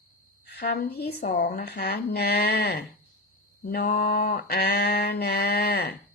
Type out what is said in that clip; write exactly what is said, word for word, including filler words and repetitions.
คำที่สองนะคะ นา นอ อา นา